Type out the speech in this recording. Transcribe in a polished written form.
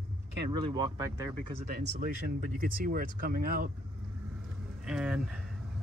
Can't really walk back there because of the insulation, but you can see where it's coming out. And